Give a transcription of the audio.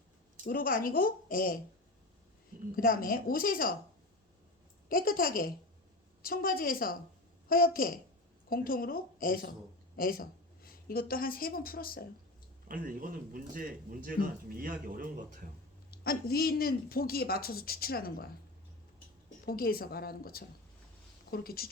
으로가 아니고 에. 그 다음에 옷에서 깨끗하게, 청바지에서 허옇게, 공통으로 에서. 에서. 이것도 한 세 번 풀었어요. 아니, 근데 이거는 문제가 좀 이해하기 어려운 것 같아요. 아니, 위에 있는 보기에 맞춰서 추출하는 거야. 보기에서 말하는 것처럼 그렇게 추출.